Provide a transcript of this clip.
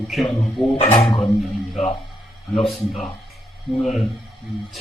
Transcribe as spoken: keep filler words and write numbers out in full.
국회의원 후보 윤건영입니다. 반갑습니다. 오늘.